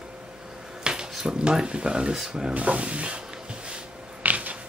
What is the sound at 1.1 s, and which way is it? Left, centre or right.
Speech, centre.